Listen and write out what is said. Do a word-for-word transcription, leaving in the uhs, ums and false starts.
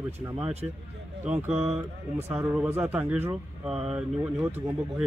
Bakina match, donc uh, umusaruro bazatanga ejo uh, niwo, niho tugomba guhera.